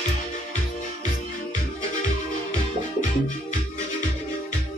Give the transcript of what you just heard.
(no speech)